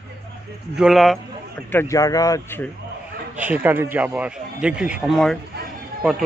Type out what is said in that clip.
জোলা একটা জায়গা আছে, সেখানে যাবার। দেখি সময় কত।